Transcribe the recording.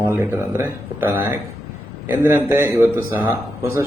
Litre ಅಂದರೆ ಪುಟ್ಟನಾಯಕ್. ಎಂದಿನಂತೆ ಇವತ್ತು ಸಹ ಹೊಸ.